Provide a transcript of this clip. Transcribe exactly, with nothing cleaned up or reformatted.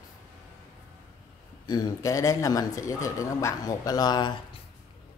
Ừ, kế đến là mình sẽ giới thiệu đến các bạn một cái loa.